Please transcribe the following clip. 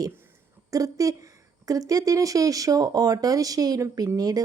കൃത്യത്തിനു ശേഷം ഓട്ടോറിക്ഷയിലും പിന്നീട്.